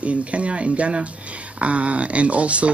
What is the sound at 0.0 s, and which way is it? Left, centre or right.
Speech, right.